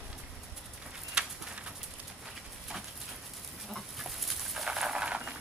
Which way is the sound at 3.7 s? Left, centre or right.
Centre.